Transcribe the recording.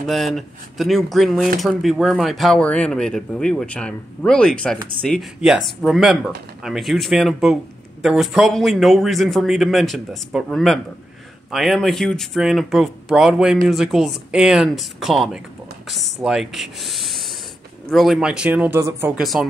And then the new Green Lantern Beware My Power animated movie, which I'm really excited to see. Yes, remember, I'm a huge fan of both. There was probably no reason for me to mention this, but remember, I am a huge fan of both Broadway musicals and comic books. Like, really, my channel doesn't focus on